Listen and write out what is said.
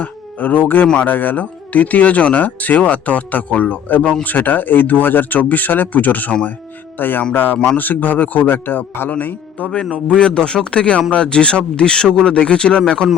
রোগে মারা গেল, তৃতীয় জনা সেও আত্মহত্যা করলো এবং সেটা এই 2024 সালে পুজোর সময়। তাই আমরা মানসিকভাবে খুব একটা ভালো নেই। তবে 90-এর দশক থেকে আমরা যেসব দৃশ্যগুলো দেখেছিলাম এখন।